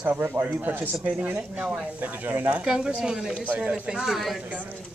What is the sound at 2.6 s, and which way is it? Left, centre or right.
Speech, centre.